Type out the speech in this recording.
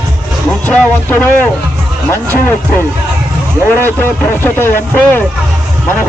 విద్యావంతుడు, మంచి వ్యక్తి. ఎవరైతే ప్రస్తుత ఎంపీ మనకు.